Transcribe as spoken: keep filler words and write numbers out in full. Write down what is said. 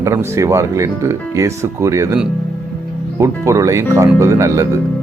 செய்வார்கள் என்று இயேசு கூறியதன் உட்பொருளையும் காண்பது நல்லது.